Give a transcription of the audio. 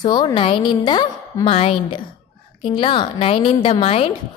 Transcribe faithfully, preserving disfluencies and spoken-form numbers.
So nine in the mind. ஓகேங்களா? Nine in the mind.